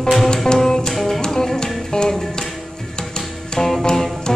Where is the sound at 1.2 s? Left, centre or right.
Left.